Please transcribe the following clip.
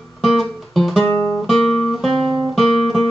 (no speech)